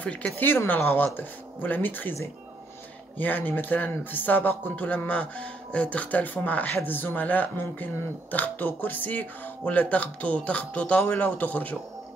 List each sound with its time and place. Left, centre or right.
0.0 s speech: centre
0.7 s speech: left
3.2 s speech: left